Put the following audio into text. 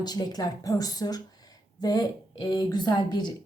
Çilekler pörsür ve güzel bir.